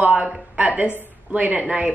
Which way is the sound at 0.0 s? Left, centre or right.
Right.